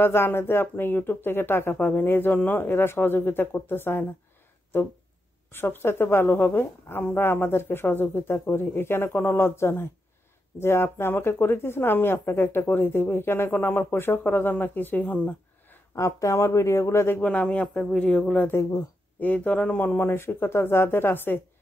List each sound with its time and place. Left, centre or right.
0.0 s a woman's voice: left
5.5 s a woman's voice: left
15.9 s speech: left
17.2 s a woman's voice: centre